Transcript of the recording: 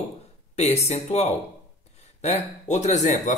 Percentual. Né? Outro exemplo, a